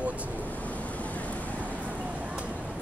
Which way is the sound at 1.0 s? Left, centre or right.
Left.